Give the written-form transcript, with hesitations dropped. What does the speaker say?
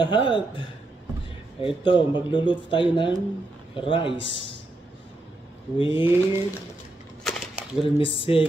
Lahat. Ito, magluluto tayo ng rice with vermicelli.